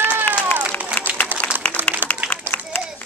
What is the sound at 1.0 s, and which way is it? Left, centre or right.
Applause, left.